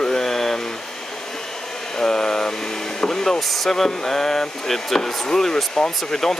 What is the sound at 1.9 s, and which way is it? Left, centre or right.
Speech, centre.